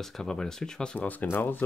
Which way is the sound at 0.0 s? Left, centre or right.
Centre.